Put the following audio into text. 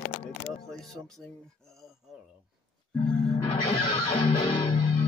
Maybe I'll play something, I don't know.